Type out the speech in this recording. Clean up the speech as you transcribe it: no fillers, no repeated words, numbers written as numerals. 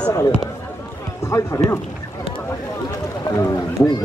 Ça m'a l'air très très bien. Un bon.